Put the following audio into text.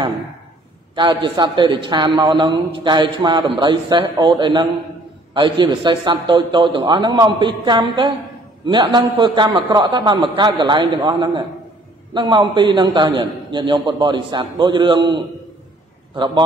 ន កើតជាសត្វតិរច្ឆានមកហ្នឹង ឆ្កែឆ្មាដំរីសេះអូតអីហ្នឹង ហើយជាពិសេសសត្វតូចតូចទាំងអស់ហ្នឹង មកអំពីកម្មទេ។ អ្នកហ្នឹងធ្វើកម្មអាក្រក់ទៅ បានមកកើតកន្លែងទាំងអស់ហ្នឹង ហ្នឹងមកអំពីហ្នឹងតើញាតិញោមពុទ្ធបរិស័ទ។ ដូចរឿងរបស់